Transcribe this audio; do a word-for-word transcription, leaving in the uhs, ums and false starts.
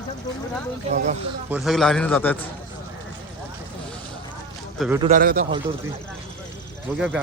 बघा, पोरं सगळे लाईनीने जात आहेत. तर भेटू डायरेक्ट आता हॉल्टवरती, बघूया.